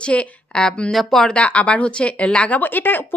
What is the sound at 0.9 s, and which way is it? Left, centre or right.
Speech, centre.